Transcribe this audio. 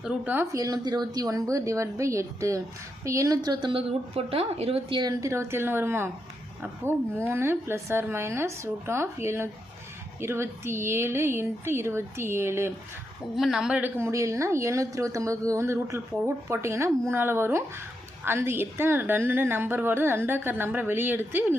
Root of 729 divide by 8. இப்போ 729க்கு root போட்டால் 27 into 27ன்னு வருமா? அப்போது 3 plus or minus root of 727 into 27. உங்கள் நம்பர் எடுக்க முடியலைன்னா 729க்கு வந்து ரூட் போட்டிங்கன்னா மூணால் வரும். அந்த எத்தனை ரெண்டு நம்பர் வருது, ரெண்டாக்கிற நம்பரை வெளியே எடுத்து.